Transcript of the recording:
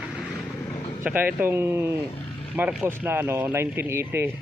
Saka itong Marcos na ano, 1980.